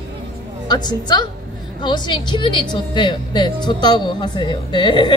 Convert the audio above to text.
아, 진짜? 가오신 기분이 좋대요. 네, 좋다고 하세요. 네.